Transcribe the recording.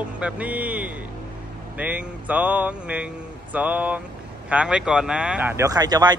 แบบนี้ หนึ่ง สอง หนึ่ง สอง ค้างไว้ก่อนนะ เดี๋ยวใครจะไหว้